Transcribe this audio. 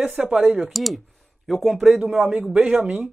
Esse aparelho aqui eu comprei do meu amigo Benjamin.